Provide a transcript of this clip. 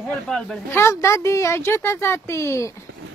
Help, Albert. Help, Daddy. Ajuta Zati.